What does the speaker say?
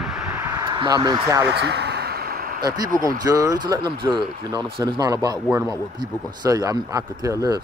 My mentality. And people gonna judge, let them judge, you know what I'm saying? It's not about worrying about what people gonna say. I could care less.